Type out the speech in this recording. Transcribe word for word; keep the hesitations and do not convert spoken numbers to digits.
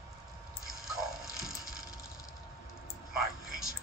You called. My patience.